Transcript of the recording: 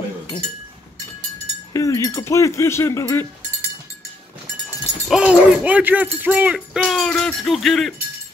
Here, you can play with this end of it. Oh, why'd you have to throw it? No, I have to go get it.